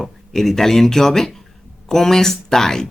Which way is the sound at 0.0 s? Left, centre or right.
Centre.